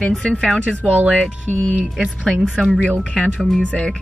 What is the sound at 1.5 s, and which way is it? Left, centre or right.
Speech, left.